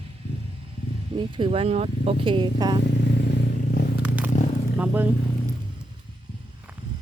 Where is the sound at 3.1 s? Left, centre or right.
Left.